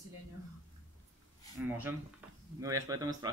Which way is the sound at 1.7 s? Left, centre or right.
Centre.